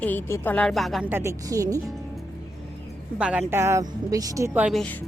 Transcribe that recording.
এই তেতলার বাগানটা দেখিয়ে নিই। বাগানটা বৃষ্টির পর বেশ